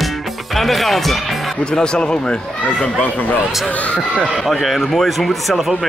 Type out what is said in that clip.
En daar gaan ze. Moeten we nou zelf ook mee? Ik ben bang van wel. Oké, en het mooie is, we moeten zelf ook mee.